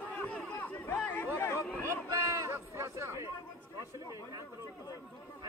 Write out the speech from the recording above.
Hop, hop. Shoshilmang, kontrol qilib.